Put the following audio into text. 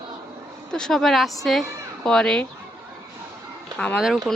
তো সবার আছে করে, আমাদেরও কোনো।